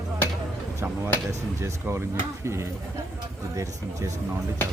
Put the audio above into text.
అమ్మవారి దర్శనం చేసుకోవాలని చెప్పి దర్శనం చేసుకున్నామండి. చాలా.